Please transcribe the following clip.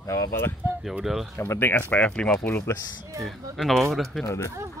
Nggak apa-apa lah. Ya udahlah. Yang penting SPF 50 plus. Iya. Nggak apa-apa udah, Vin. Udah.